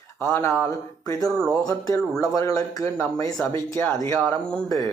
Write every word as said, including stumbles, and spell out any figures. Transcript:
ஆனால் பிதுர்லோகத்தில் உள்ளவர்களுக்கு நம்மை சபிக்க அதிகாரம் உண்டு.